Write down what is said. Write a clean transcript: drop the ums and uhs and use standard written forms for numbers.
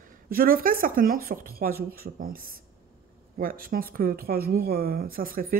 Je le ferai certainement sur 3 jours, je pense. Ouais, je pense que 3 jours, ça serait fait.